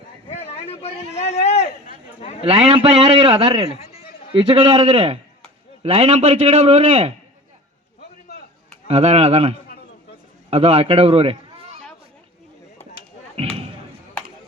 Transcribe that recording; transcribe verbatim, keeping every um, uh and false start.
Line umpire ಯಾರು ಅದಾರ್ರಿ ಅಲ್ಲಿ? ಈಚೆ ಕಡೆ ಯಾರದ್ರಿ? ಲೈನ್ ಅಂಪೈರ್ ಈಚೆ ಕಡೆ ಒಬ್ರು ರೀ. ಅದಾರ, ಅದಾನ, ಅದು ಆ ಕಡೆ ಒಬ್ರು ರೀ.